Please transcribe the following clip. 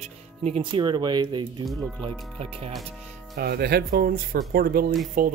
And you can see right away they do look like a cat. The headphones for portability fold